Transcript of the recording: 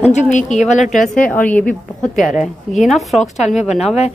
अंजुम एक ये वाला ड्रेस है और ये भी बहुत प्यारा है। ये ना फ्रॉक स्टाइल में बना हुआ है।